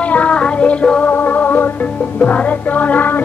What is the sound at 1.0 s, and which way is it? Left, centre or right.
Music, left.